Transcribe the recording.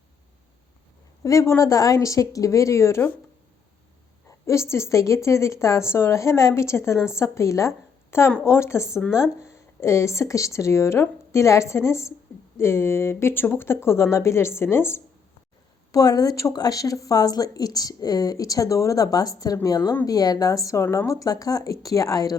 Ve buna da aynı şekli veriyorum. Üst üste getirdikten sonra hemen bir çatalın sapıyla tam ortasından sıkıştırıyorum. Dilerseniz bir çubuk da kullanabilirsiniz. Bu arada çok aşırı fazla içe doğru da bastırmayalım. Bir yerden sonra mutlaka ikiye ayrılır.